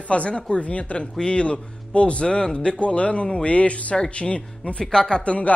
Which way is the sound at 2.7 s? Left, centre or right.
Left.